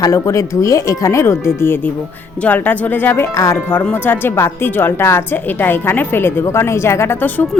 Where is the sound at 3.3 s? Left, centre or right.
Left.